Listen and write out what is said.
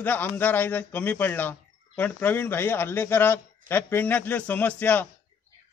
सुद्दां आमदार आयज कमी पडला, पण प्रवीण भाई आर्लेकराक ह्या पेडण्यांतल्यो समस्या.